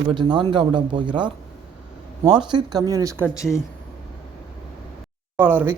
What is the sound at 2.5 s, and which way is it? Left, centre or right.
Speech, centre.